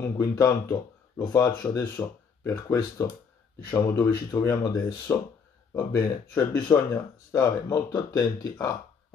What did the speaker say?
Comunque intanto lo faccio adesso per questo, diciamo, dove ci troviamo adesso, va bene? Cioè bisogna stare molto attenti a